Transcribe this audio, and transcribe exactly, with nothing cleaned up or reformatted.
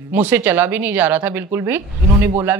मुझसे चला भी नहीं जा रहा था बिल्कुल भी। इन्होंने बोला।